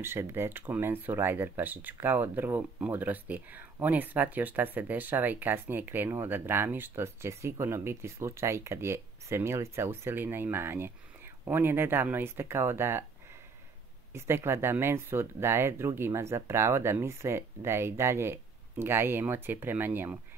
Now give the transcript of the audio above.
Bivšem dečku Mensuru Ajdarpašiću kao drvu mudrosti. On je shvatio šta se dešava i kasnije krenuo da drami, što će sigurno biti slučaj i kad je se Milica useli na imanje. On je nedavno istakla da Mensur daje drugima za pravo da misle da je i dalje gaji emocije prema njemu.